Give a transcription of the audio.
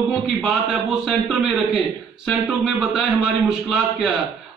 लोगों की बात है वो सेंटर में रखें, सेंटर में बताएं हमारी मुश्किलात क्या है।